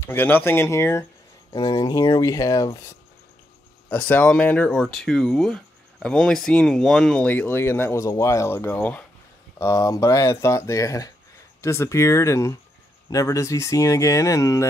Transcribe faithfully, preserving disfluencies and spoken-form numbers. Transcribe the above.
We got nothing in here, and then in here we have a salamander or two. I've only seen one lately, and that was a while ago. Um, but I had thought they had disappeared and never to be seen again, and